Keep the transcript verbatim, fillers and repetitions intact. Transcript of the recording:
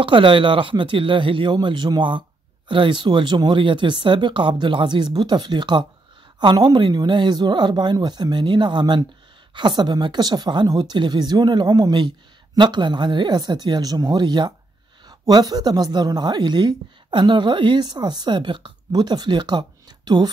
انتقل إلى رحمة الله اليوم الجمعة رئيس الجمهورية السابق عبد العزيز بوتفليقة عن عمر يناهز أربعة وثمانين عاما حسب ما كشف عنه التلفزيون العمومي نقلا عن رئاسة الجمهورية. وأفاد مصدر عائلي أن الرئيس السابق بوتفليقة توفي.